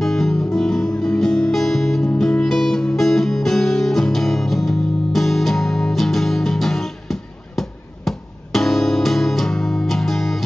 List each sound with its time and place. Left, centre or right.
0.0 s music: centre